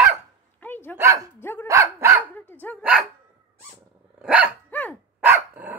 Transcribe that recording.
এই ঝগড়াটে ঝগড়াটে ঝগড়াটে ঝগড়াটে। হ্যাঁ।